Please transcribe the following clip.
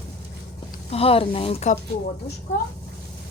Гарненька подушка.